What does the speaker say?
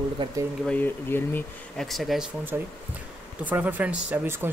Hold करते हैं। उनके भाई Realme X है guys phone, sorry. तो फटाफट फ्रेंड्स अभी इसको।